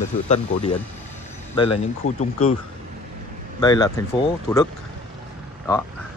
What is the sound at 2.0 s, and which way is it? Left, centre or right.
Speech, left.